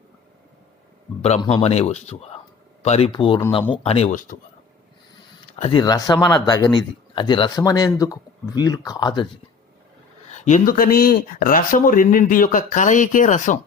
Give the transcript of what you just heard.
బ్రహ్మమనే వస్తువా, పరిపూర్ణము అనే వస్తువా? అది రసమన దగనిది. అది రసమనేందుకు వీలు కాదది. ఎందుకని? రసము రెండింటి యొక్క కలయికే రసం.